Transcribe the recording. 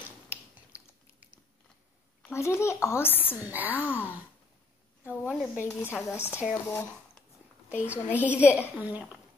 Why do they all smell? No wonder babies have those terrible face when they eat it.